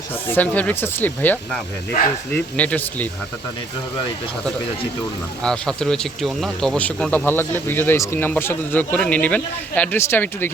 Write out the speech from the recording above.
Same ফেব্রিক্সের slip ভাইয়া? না ভাইয়া, নেটের স্লিপ। নেটের স্লিপ। হাতাটা নেটের হবে, আর এটার সাথে পেয়ে যাচ্ছে এটা ওড়না। আর সাথে রয়েছে একটি ওড়না। তো অবশ্যই কোনটা ভালো লাগলে ভিডিওতে স্ক্রিন নাম্বার সাথে যোগ করে নিয়ে নেবেন। অ্যাড্রেসটা আমি একটু দেখি।